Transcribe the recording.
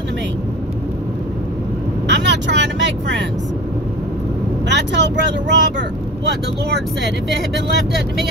To me. I'm not trying to make friends. But I told Brother Robert what the Lord said. If it had been left up to me,